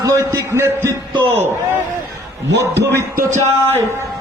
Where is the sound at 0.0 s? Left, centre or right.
Right.